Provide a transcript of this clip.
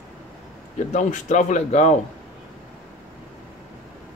Ele dá um estravo legal.